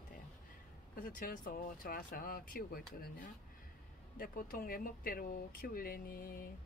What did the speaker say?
같아요. 그래서 저도 좋아서 키우고 있거든요. 근데 보통 외목대로 키우려니.